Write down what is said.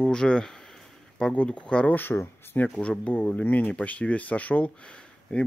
Уже погоду хорошую, снег уже более-менее почти весь сошел. И